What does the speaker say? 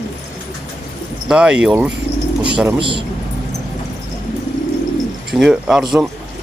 Daha iyi olur kuşlarımız. Çünkü Arzum.